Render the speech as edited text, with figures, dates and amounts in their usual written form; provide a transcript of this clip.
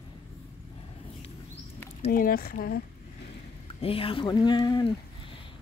นี่นะคะ นี่ค่ะผลงาน